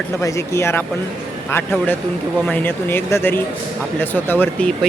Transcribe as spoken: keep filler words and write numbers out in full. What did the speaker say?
वाटलं पाहिजे की यार, आपण आठवड्यातून किंवा महिन्यातून एकदा तरी आपल्या स्वतःवरती.